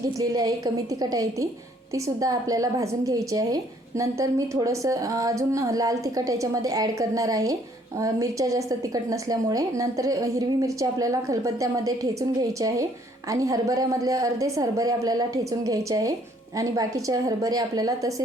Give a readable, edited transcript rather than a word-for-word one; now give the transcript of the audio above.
घेतलेली आहे, कमी तिखट आहे ती, तीसुद्धा आपल्याला भाजून घ्यायची आहे. नंतर मी थोडंसं अजून लाल तिखट याच्यामध्ये ॲड करणार आहे, मिरच्या जास्त तिखट नसल्यामुळे. नंतर हिरवी मिरची आपल्याला खलबत्त्यामध्ये ठेचून घ्यायची आहे आणि हरभऱ्यामधले अर्धेच हरभरे आपल्याला ठेचून घ्यायचे आहे आणि बाकीचे हरभरे आपल्याला तसे.